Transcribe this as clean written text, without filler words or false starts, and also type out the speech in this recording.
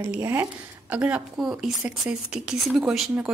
लिया है। अगर आपको इस एक्सरसाइज के किसी भी क्वेश्चन में कोई